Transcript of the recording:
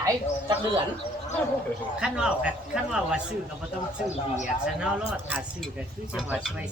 จักเดือน คันว่าว่าซื้อก็บ่ต้องซื้อเบียร์ คันเฮารอถ้าซื้อก็คือจังว่าช่วย